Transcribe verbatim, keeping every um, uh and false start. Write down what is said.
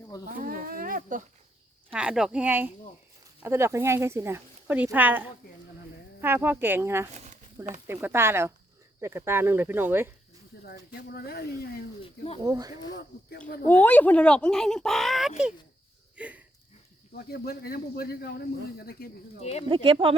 ตัว หาดอกยังไง เอาแต่ดอกยังไงแค่สินะพอดีพา พาพ่อแกงนะคุณนะเต็มกระตาแล้วเต็มกระตาหนึ่งเลยพี่น้องเอ้ย เก็บเอาได้ยังไง โอ้ เก็บเอาเก็บเอา โอ้ยพุ่นน่ะดอกมันไงนี่ป้าดิ ตัวเก็บเบิดก็ยังบ่เบิดคือเก่านะมือก็ได้เก็บอีกคือเก่า ได้เก็บพอ